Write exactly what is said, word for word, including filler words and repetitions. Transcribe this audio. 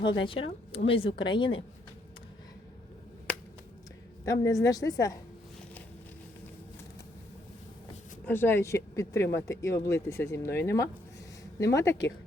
Вечора. Ми з України. Там не знайшлися бажаючи підтримати і облитися зі мною. Нема? Нема таких?